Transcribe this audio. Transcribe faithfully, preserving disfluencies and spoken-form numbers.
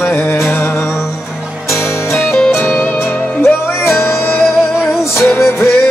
Oh yes,